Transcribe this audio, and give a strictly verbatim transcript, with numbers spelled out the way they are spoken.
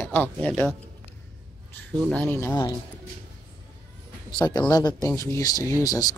Oh, yeah, the two ninety-nine. It's like the leather things we used to use in school.